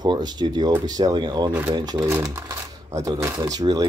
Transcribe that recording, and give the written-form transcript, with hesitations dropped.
Portastudio. I'll be selling it on eventually, and I don't know if it's really